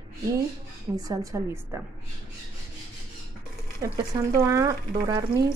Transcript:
Y mi salsa lista. Empezando a dorar mis